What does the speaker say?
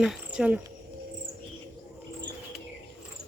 না, চলো।